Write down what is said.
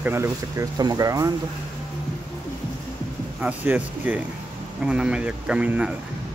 Que no le gusta que estamos grabando. Así es que es una media caminada.